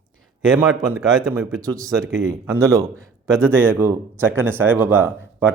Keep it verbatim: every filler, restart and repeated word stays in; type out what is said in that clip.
హేమాడ్ పంత్ కాగితం విప్పి చూచేసరికి అందులో పెద్దదయ్యగు చక్కని సాయిబాబా పటం.